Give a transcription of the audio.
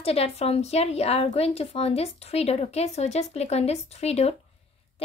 After that, from here you are going to find this three dot. Okay, so just click on this three dot.